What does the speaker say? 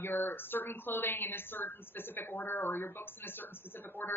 your certain clothing in a certain specific order or your books in a certain specific order.